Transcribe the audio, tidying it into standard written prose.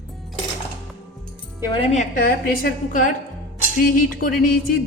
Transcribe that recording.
এবার আমি একটা pressure cooker pre hit করে নিয়েছি।